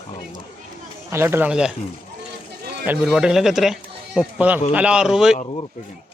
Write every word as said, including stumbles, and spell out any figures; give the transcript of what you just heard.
നല്ല കിട്ടലാണല്ലേ? നിലമ്പൂർ പോട്ടെങ്കിലൊക്കെ എത്ര? മുപ്പതാണ്, അല്ല, അറുപത്. അറുപത് റുപ്യക്കാണ്.